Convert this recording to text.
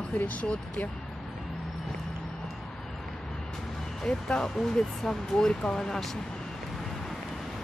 Решетки. Это улица Горького наша.